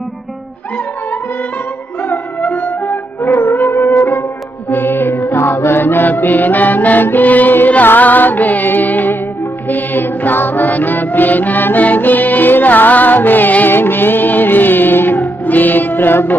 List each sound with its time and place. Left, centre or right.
2.0 s music: left